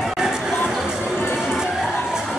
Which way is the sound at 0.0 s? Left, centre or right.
Centre.